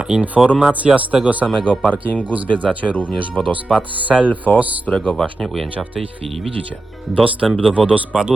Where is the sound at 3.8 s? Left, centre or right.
Right.